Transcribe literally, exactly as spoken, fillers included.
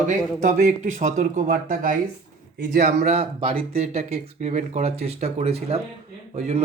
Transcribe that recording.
তবে তবে একটি সতর্কবার্তা গাইস, এই যে আমরা বাড়িতে এটাকে এক্সপেরিমেন্ট করার চেষ্টা করেছিলাম, ওই জন্য।